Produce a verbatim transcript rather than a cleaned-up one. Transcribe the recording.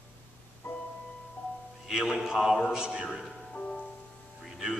The healing power of Spirit, renew.